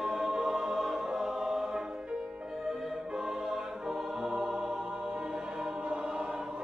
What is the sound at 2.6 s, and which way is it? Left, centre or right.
Music, centre.